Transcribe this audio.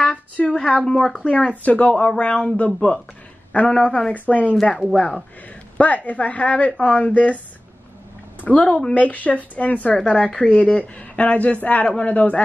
Have to have more clearance to go around the book. I don't know if I'm explaining that well, but if I have it on this little makeshift insert that I created, and I just added one of those.